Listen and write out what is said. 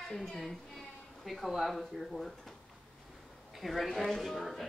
Same thing. They collab with your work. Okay, ready guys? Actually, the revenge.